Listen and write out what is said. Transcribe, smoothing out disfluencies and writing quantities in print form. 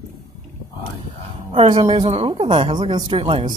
All right, so amazing. Look at that. It's like a straight line. It's